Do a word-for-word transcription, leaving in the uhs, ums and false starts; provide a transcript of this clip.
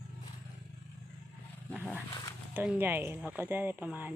นะคะ ต้นใหญ่เราก็ได้ประมาณ